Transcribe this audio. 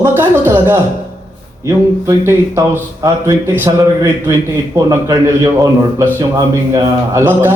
Magkano talaga? Yung 28,000, 20, salary grade 28 po ng Colonel, Your Honor, plus yung aming allowance.